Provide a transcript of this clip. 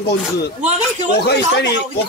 工资，我可以给你，我。